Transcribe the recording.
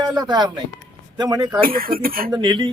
यायला तयार नाही. ते म्हणे गाडी कधी समजा नेली.